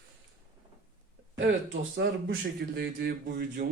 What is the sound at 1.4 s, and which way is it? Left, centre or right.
Speech, right.